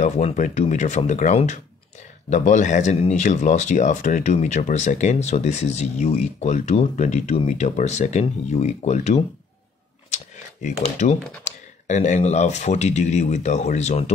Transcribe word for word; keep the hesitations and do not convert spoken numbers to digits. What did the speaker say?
Of one point two meter from the ground. The ball has an initial velocity of twenty-two meter per second. So this is u equal to twenty-two meter per second, u equal to equal to at an angle of forty degree with the horizontal.